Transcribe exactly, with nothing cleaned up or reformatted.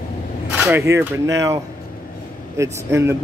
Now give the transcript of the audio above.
Right here, but now it's in the